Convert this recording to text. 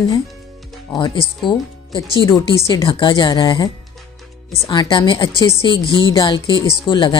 है और इसको कच्ची रोटी से ढका जा रहा है। इस आटा में अच्छे से घी डाल के इसको लगा।